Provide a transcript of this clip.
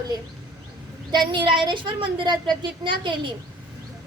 त्यांनी रायरेश्वर मंदिरात प्रतिज्ञा केली.